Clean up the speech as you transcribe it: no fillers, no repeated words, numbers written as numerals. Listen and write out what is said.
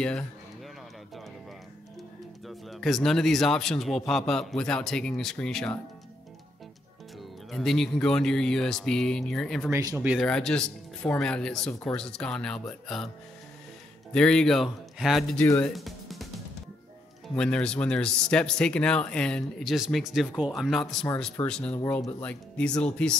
Because none of these options will pop up without taking a screenshot. And then you can go into your USB and your information will be there. I just formatted it, so of course it's gone now, but there you go. Had to do it. When there's steps taken out, and it just makes it difficult. I'm not the smartest person in the world, but like these little pieces.